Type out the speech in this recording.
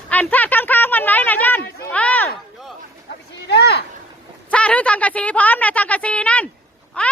อันซาดข้างๆ มันไว้นะยัน เออ ซาดถึงสังกะสีพร้อมนะ สังกะสีนั่น เอ